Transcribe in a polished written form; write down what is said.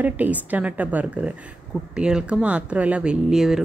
ടേസ്റ്റാണ് കേട്ടോ ബർഗർ. കുട്ടികൾക്ക് മാത്രമല്ല വലിയവർ.